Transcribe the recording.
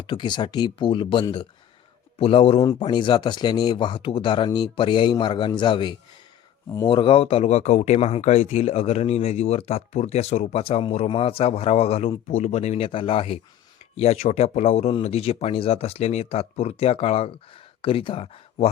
वाहतुकीसाठी पूल बंद. पुलावरून पाणी जात असल्याने वाहतूकदारांनी पर्यायी मार्गाने जावे. मोरगाव, तालुका कवठे महांकाळ येथील अग्रणी नदीवर तात्पुरत्या स्वरूपाचा मुरमाचा भरावा घालून पूल बनविण्यात आला आहे. या छोट्या पुलावरून नदीचे पाणी जात असल्याने तात्पुरत्या काळाकरिता.